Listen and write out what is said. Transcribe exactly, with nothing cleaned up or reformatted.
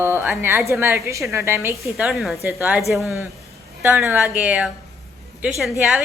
અને આજે મારા ટ્યુશનનો ટાઈમ એકથી ત્રણનો છે, તો આજે હું ત્રણ વાગે ટ્યુશનથી આવી.